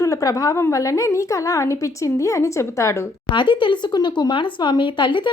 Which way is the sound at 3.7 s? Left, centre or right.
Left.